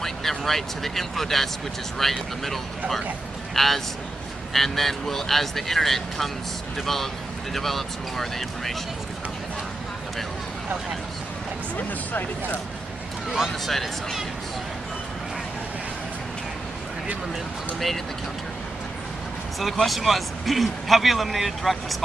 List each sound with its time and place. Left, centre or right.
0.0 s a man's voice: centre
7.5 s a man's voice: centre
11.7 s speech: left
13.5 s a man's voice: centre
17.7 s a man's voice: centre
19.6 s a man's voice: centre